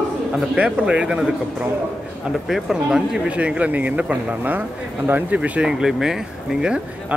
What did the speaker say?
அந்த பேப்பரில் எழுதினதுக்கப்புறம் அந்த பேப்பர் அந்த 5 விஷயங்களை நீங்கள் என்ன பண்ணலான்னா, அந்த 5 விஷயங்களையுமே நீங்கள்